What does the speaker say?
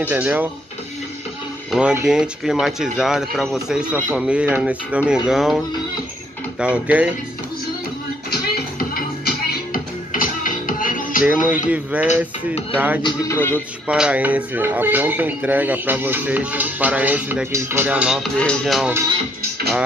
Entendeu? Um ambiente climatizado para você e sua família nesse domingão. Tá ok? Temos diversidade de produtos paraenses, a pronta entrega para vocês paraenses daqui de Florianópolis e região.